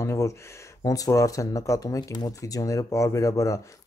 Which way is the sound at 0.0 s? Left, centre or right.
Left.